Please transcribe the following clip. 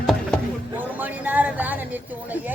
ஒரு மணி நேரம் வேலை நிறுத்தி உன்னை.